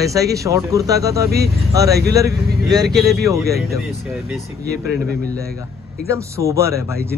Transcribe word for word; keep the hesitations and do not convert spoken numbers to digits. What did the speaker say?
ऐसा है कि शॉर्ट कुर्ता का तो अभी रेगुलर वेयर के लिए भी हो गया एकदम। बेसिक। ये प्रिंट भी मिल जाएगा, एकदम सोबर है भाई।